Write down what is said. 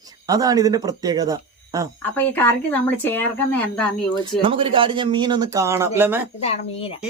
അതാണ് ഇതിന്റെ പ്രത്യേകത. അപ്പൊ ഈ കറിക്ക് നമ്മൾ ചേർക്കുന്ന എന്താന്ന് ചോദിച്ചു. നമുക്കൊരു കാര്യം, ഞാൻ മീനൊന്ന് കാണാം അല്ലേ? ഇതാണ് മീന്.